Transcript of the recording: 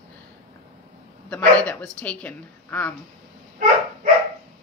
The money that was taken.